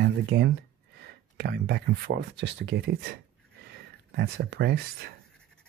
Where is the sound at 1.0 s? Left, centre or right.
Right.